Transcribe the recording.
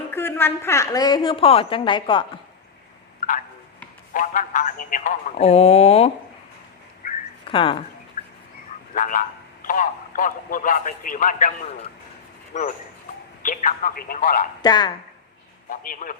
คืนวันพระเลยคือพ่อจังไดเกาะ อันก่อนวันพระเนี่ยในห้องมึง โอ้ ค่ะ นั่นล่ะพ่อสมมติว่าไปซื้อมาจังมือ 7 ค่ำเนาะสิแม่นบ่ล่ะ จ้า แบบนี้มือ